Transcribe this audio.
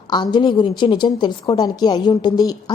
అంజలి గురించి నిజం తెలుసుకోవడానికి అయ్యుంటుంది.